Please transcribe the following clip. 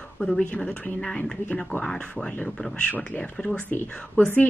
or the weekend of the 29th, we're gonna go out for a little bit of a short left, but we'll see. We'll see.